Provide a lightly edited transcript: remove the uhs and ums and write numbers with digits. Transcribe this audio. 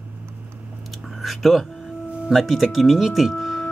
Что? Напиток именитый.